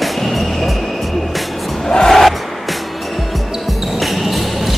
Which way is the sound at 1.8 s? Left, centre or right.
Centre.